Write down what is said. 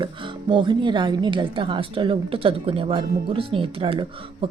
మోహిని, రాగిణి, లలిత హాస్టల్లో ఉంటూ చదువుకునేవారు. ముగ్గురు స్నేహితురాళ్ళు.